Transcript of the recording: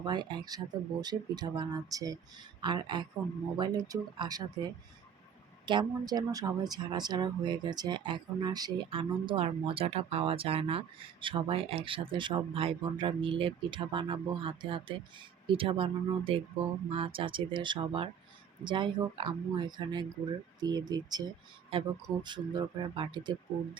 সবাই একসাথে বসে পিঠা বানাচ্ছে। আর এখন মোবাইলের যুগ আসাতে কেমন যেন সবাই ছাড়া ছাড়া হয়ে গেছে। এখন আর সেই আনন্দ আর মজাটা পাওয়া যায় না। সবাই একসাথে সব ভাই বোনরা মিলে পিঠা বানাবো, হাতে হাতে পিঠা বানানো দেখবো মা চাচিদের সবার। যাই হোক, আম্মু এখানে গুড় দিয়ে দিচ্ছে এবং খুব সুন্দর করে বাটিতে পুর।